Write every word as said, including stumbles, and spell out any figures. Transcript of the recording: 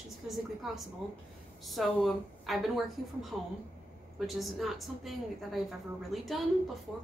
Is physically possible. So I've been working from home, which is not something that I've ever really done before.